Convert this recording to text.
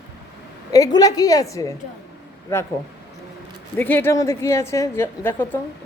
এগুলা কি আছে? রাখো দেখি, এটার মধ্যে কি আছে দেখো তো।